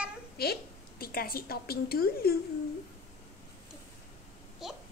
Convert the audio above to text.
Dikasih topping dulu.